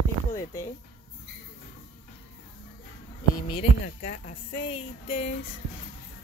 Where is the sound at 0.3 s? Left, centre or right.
Centre.